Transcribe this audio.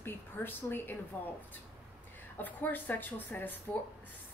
Be personally involved. Of course, sexual